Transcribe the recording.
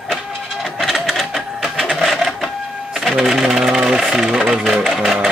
So right now, let's see, what was it?